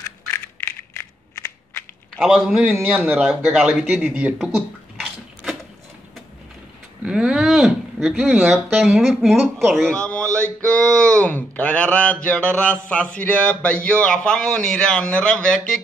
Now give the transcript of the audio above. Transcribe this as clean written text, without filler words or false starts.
আবার শুনে নিয়ে আপনারা গালে বিটিয়ে দিয়ে দিয়ে টুকুত। দেখি একটা মুড়ুত মুড়ুত করে। আসসালামু আলাইকুম কাকারা, জেডারা, চাষিরা, বাইয়ো, আফামনিরা, আপনারা ব্যাকে।